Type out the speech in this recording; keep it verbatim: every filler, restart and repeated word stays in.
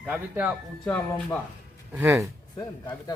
গাভীটা উঁচা লম্বা। হ্যাঁ। বুঝছেন? গাভীটা।